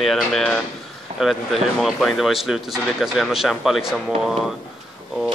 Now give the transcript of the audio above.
Nere med, jag vet inte hur många poäng det var i slutet, så lyckas vi ändå kämpa liksom och.